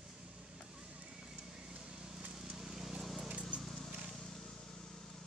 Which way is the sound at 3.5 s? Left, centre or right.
Right.